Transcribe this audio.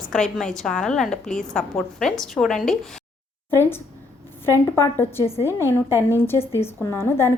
Subscribe my channel and please support friends. చూడండి friends, front part వచ్చేసి నేను 10 inches తీసుకున్నాను. దాని